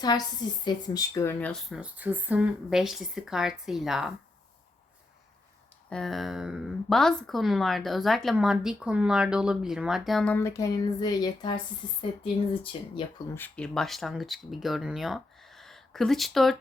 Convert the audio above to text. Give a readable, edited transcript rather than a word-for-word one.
Yetersiz hissetmiş görünüyorsunuz. Tılsım beşlisi kartıyla. Bazı konularda, özellikle maddi konularda olabilir. Maddi anlamda kendinizi yetersiz hissettiğiniz için yapılmış bir başlangıç gibi görünüyor. Kılıç